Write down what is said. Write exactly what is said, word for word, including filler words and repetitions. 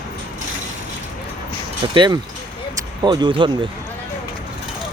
เต็ม โอ้อยู่ทนเลย.